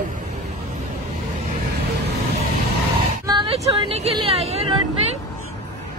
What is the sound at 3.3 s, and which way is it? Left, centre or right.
Speech, right.